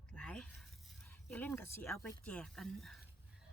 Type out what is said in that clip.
หลาย ยายลินก็สิเอาไปแจกกัน